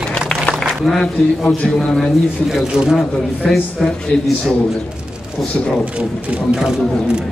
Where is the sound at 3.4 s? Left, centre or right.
Centre.